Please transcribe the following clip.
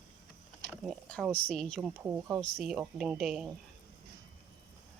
เนี่ยเข้าสีชมพูเข้าสีออกแดงๆ